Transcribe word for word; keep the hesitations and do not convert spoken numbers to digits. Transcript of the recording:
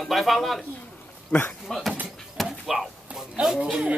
Baye Fall laa de. Waaw.